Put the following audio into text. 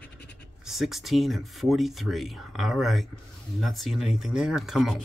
16 and 43. All right. Not seeing anything there. Come on.